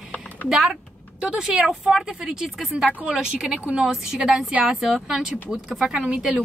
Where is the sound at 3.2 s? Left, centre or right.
Centre.